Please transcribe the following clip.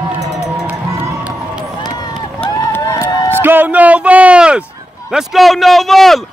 Let's go, Novas! Let's go, Nova!